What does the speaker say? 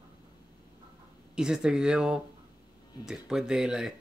Hice este video después de la